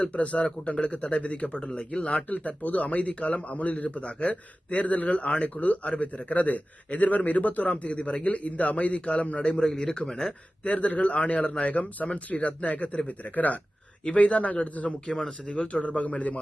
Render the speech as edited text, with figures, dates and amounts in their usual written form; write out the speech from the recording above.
பிரசார கூட்டங்களுக்கு தடை விதிக்கப்பட்டுள்ள நிலையில் நாட்டில் தற்போது அமைதி காலம் அமலில் இருப்பதாக தேர்தல்கள் ஆணைக்குழு அறிவித்திருக்கிறது. எதிர்வரும் 21ஆம் தேதி வரையில் இந்த அமைதி காலம் நடைமுறையில் இருக்கும் என தேர்தல்கள் ஆணையாளர் நாயகம் சமன் ஸ்ரீ ரத்நாயக்க தெரிவித்திருக்கிறார். இவைதான் நாங்கள் எடுத்த முக்கியமான செய்திகள். தொடர்பாக மேலதிகமாக.